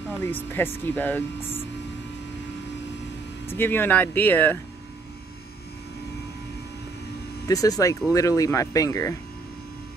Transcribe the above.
All these pesky bugs. To give you an idea, this is like literally my finger.